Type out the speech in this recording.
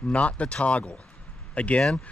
not the toggle. Again,